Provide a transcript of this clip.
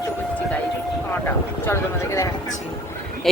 করছি গাইস, চলো তোমাদেরকে দেখাচ্ছি।